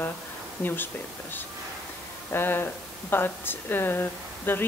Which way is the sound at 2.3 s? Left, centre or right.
Left.